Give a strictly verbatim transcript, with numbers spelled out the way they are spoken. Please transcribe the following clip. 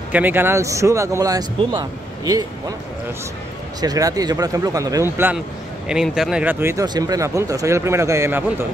Que mi canal suba como la espuma. Y bueno, pues si es gratis, yo por ejemplo cuando veo un plan en internet gratuito siempre me apunto, soy el primero que me apunto.